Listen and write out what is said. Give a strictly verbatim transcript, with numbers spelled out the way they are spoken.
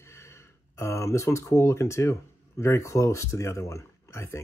Um, this one's cool looking too. Very close to the other one, I think.